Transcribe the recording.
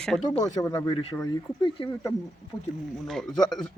Подобалося, вона вирішила її купити, і там потім воно.